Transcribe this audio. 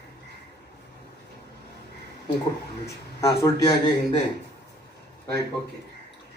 கொடு கொடு. ஆ, சொல்லிட்டியா? ஜெய் ஹிந்து. Right, okay.